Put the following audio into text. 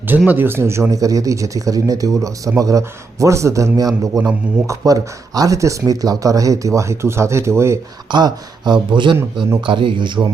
જન્મદિવસની ઉજવણી કરી હતી, જેથી કરીને તેઓ સમગ્ર વર્ષ દરમિયાન લોકોના મુખ પર આ રીતે સ્મિત લાવતા રહે તેવા હેતુ સાથે તેઓએ આ ભોજનનું કાર્ય યોજવામાં.